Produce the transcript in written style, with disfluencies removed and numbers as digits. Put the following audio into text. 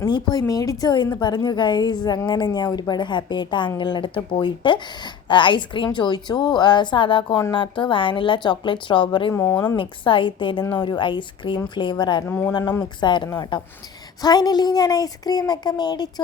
നീ പോയി മേടിച്ചോ എന്ന് പറഞ്ഞു ഗൈസ്. അങ്ങനെ ഞാൻ ഒരുപാട് ഹാപ്പി ആയിട്ട് അങ്കിളിനടുത്ത് പോയിട്ട് ഐസ്ക്രീം ചോദിച്ചു. സാധാ കോണിനകത്ത് vanilla, chocolate, strawberry മൂന്നും മിക്സായി തരുന്ന ഒരു ഐസ്ക്രീം ഫ്ലേവറായിരുന്നു. മൂന്നെണ്ണം മിക്സായിരുന്നു കേട്ടോ. ഫൈനലി ഞാൻ ഐസ്ക്രീമൊക്കെ മേടിച്ചു.